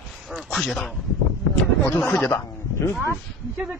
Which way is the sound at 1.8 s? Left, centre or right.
Left.